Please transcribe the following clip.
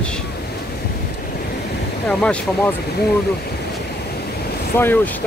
É a mais famosa do mundo. Sonho estar.